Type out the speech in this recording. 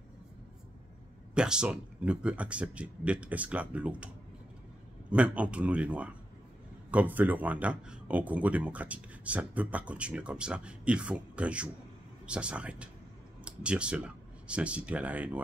Personne ne peut accepter d'être esclave de l'autre, même entre nous les Noirs. Comme fait le Rwanda au Congo démocratique. Ça ne peut pas continuer comme ça. Il faut qu'un jour, ça s'arrête. Dire cela, c'est inciter à la haine.